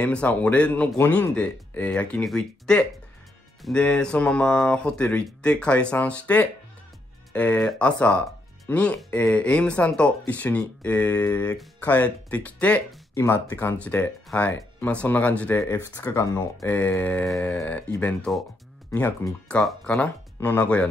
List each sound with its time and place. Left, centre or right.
0.0 s speech: centre